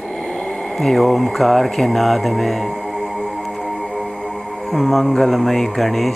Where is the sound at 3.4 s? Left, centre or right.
Centre.